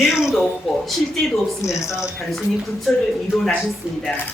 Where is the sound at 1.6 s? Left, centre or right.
Left.